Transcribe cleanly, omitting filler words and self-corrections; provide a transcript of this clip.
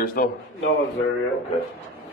Still? No one's there yet. Okay.